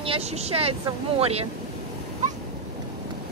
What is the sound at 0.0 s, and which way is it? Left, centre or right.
Speech, right.